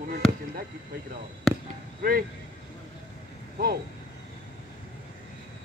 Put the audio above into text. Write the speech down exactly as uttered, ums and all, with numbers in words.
Moment వచ్చిందా kick పైకి రావాలి. Three four.